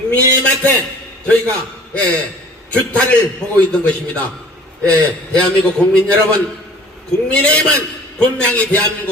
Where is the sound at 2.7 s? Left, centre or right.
Centre.